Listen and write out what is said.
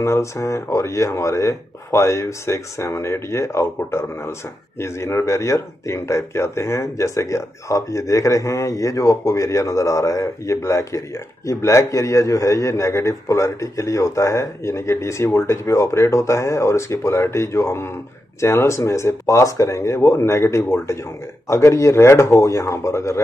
Terminals हैं और ये हमारे 5, 6, 7, 8 ये आउटपुट टर्मिनल्स हैं। ये जीनर बैरियर तीन टाइप के आते हैं। जैसे कि आप ये देख रहे हैं, ये जो आपको एरिया नजर आ रहा है ये ब्लैक एरिया है। ये ब्लैक एरिया जो है ये नेगेटिव पोलैरिटी के लिए होता है, यानी कि डीसी वोल्टेज पे ऑपरेट होता है और इसकी पोलैरिटी जो हम चैनल्स में से पास करेंगे वो नेगेटिव वोल्टेज होंगे। अगर ये रेड हो, यहाँ पर अगर